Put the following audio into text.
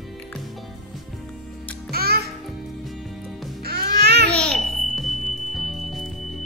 Grapes.